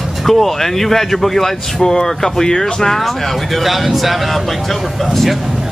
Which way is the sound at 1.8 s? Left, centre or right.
Left.